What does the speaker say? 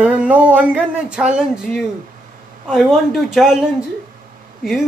No, I'm gonna challenge you. I want to challenge you.